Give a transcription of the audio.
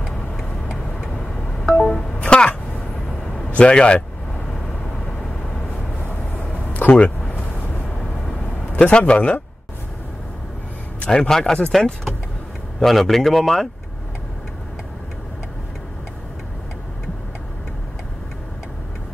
Ha! Sehr geil. Cool. Das hat was, ne? Ein Parkassistent. Ja, dann blinken wir mal.